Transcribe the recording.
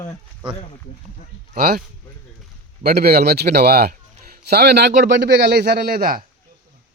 ఆ? బండి బీగాలు మర్చిపోయినావా స్వామి? నాకు కూడా బండి బీగాలు వేసారా లేదా?